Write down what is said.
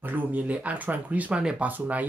ဘယ်လိုမြင်လဲ Antoine Griezmann နဲ့ Barcelona။